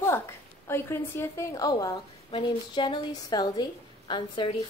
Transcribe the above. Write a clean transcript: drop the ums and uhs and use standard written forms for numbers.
Look. Oh, you couldn't see a thing? Oh, well. My name's Jenalys Felde. I'm 34.